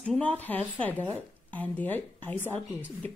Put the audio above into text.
Do not have feather and their eyes are close. इनके।